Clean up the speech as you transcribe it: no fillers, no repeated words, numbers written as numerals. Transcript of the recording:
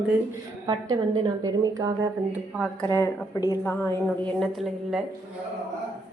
பட்டை வந்து நான் பெருமைக்காக வந்து பார்க்குறேன் அப்படியெல்லாம் என்னுடைய எண்ணத்தில் இல்லை.